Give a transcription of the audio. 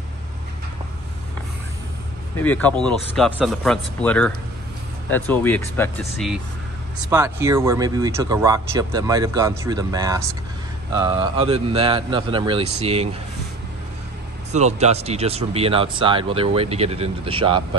Maybe a couple little scuffs on the front splitter. That's what we expect to see. Spot here where maybe we took a rock chip that might have gone through the mask. Other than that, nothing I'm really seeing. It's a little dusty just from being outside while they were waiting to get it into the shop.